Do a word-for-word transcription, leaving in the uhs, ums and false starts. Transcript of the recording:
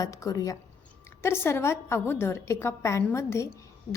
करूया. तर सर्वात अगोदर एका पॅनमध्ये.